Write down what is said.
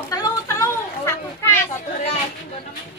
Telu, telu, satu kas. Satu kas.